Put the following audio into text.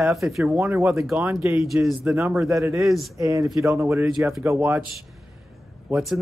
If you're wondering what the Gahn gauge is, the number that it is, and if you don't know what it is, you have to go watch What's in